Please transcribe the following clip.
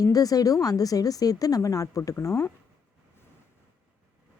இந்த சைடும் அந்த சைடும் சேர்த்து நம்ம நாட் போட்டுக்கணும்.